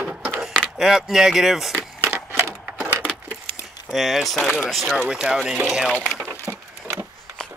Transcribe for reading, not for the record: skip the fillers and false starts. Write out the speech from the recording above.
Yep, negative. Yeah, it's not going to start without any help.